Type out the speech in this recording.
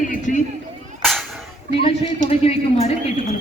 ஏற்றி நிகழ்ச்சியை துவக்கி வைக்குமாறு கேட்டுக்கொள்கிறேன்.